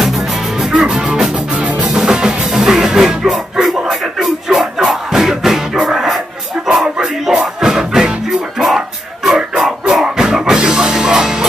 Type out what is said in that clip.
Do you think you're free? Well, I got news, you're not. Do you think you're ahead? You've already lost. 'Cause the things you were taught, they're not wrong. And the record like you.